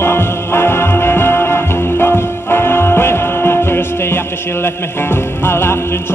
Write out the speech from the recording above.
Well, the first day after she left me, I laughed and